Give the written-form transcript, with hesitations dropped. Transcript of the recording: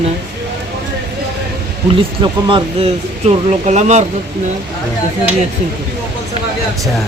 Police लोक मारतात, चोर लोकाला मारतात ना, तसं रिॲक्शन करतो. अच्छा.